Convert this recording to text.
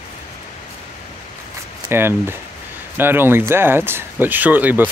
And not only that, but shortly before